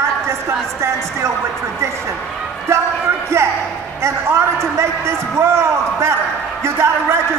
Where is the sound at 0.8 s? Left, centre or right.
Right.